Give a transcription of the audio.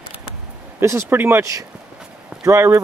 This is pretty much dry river.